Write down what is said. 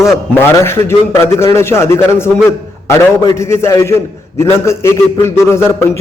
महाराष्ट्र जीवन प्राधिकरणाच्या अधिकाऱ्यांसमवेत आढावा बैठकीचे आयोजन दिनांक 1 एप्रिल 2025.